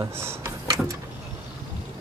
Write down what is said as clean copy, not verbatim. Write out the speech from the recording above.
This.